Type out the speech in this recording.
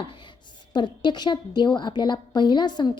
प्रत्यक्षात देव आपल्याला पहिला संकेत.